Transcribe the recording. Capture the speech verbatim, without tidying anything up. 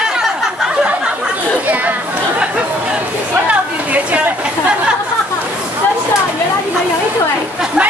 我到底别家。真的，原来你们有一腿。没。